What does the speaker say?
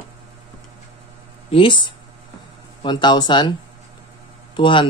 Is 1,200.